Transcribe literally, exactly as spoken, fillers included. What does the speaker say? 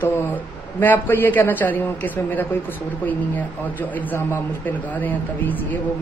तो मैं आपको ये कहना चाह रही हूँ कि इसमें मेरा कोई कसूर कोई नहीं है और जो इल्ज़ाम आप मुझ पर लगा रहे हैं, तवीज़ ये वो।